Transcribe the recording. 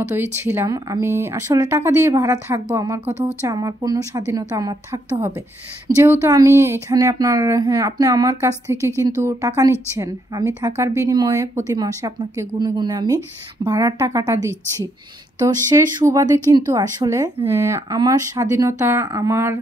মতোই ছিলাম। আমি আসলে টাকা দিয়ে ভাড়া থাকবো, আমার কথা হচ্ছে আমার পূর্ণ স্বাধীনতা আমার থাকতে হবে। যেহেতু আমি এখানে আপনার, হ্যাঁ, আপনি আমার কাছ থেকে কিন্তু টাকা নিচ্ছেন, আমি থাকার বিনিময়ে প্রতি মাসে আপনাকে গুনে গুনে আমি ভাড়ার টাকাটা দিচ্ছি। তো সেই সুবাদে কিন্তু আসলে আমার স্বাধীনতা, আমার।